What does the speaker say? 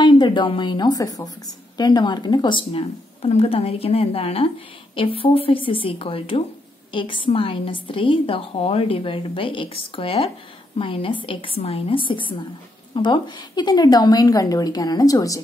Find the domain of f of x. 2 മാർക്കിന്റെ question ആണ്. അപ്പം നമുക്ക് തന്നിരിക്കുന്നത് എന്താണ്? F of x is equal to x minus 3 the whole divide by x square minus x minus 6 എന്നാണ്. അപ്പം ഇതിന്റെ ഡൊമൈൻ കണ്ടുപിടിക്കാനാണ് ചോദിച്ചത്.